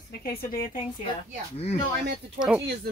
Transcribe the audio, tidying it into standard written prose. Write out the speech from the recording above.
The quesadilla things, yeah. Yeah. No, I meant the tortillas.